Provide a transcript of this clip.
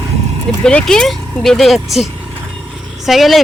ব্রেকে বেঁধে যাচ্ছে সাইকেলে।